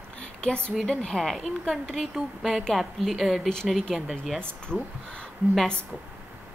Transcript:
क्या स्वीडन है in country to cap dictionary के अंदर? Yes, true. Mexico.